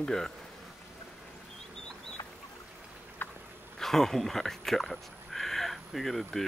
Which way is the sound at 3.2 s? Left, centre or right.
Left.